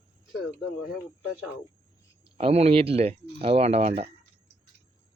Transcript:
ചെറുതാണ്, പക്ഷെ മുട്ട ചാവും. അത് മുണങ്ങിയിട്ടില്ലേ? അത് വേണ്ട വേണ്ട.